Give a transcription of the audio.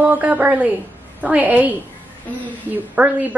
Woke up early. It's only 8. You early bird.